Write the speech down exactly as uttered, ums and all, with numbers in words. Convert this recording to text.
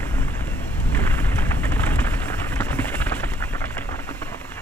(no speech)